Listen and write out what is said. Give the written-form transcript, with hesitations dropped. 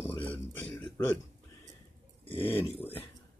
Went ahead and painted it red. Anyway.